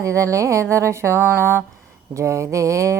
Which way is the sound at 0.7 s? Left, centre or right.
Right.